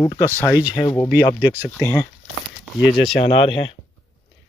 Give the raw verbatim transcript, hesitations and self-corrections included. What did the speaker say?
Fruit का size है वो भी आप देख सकते हैं। ये जैसे अनार है।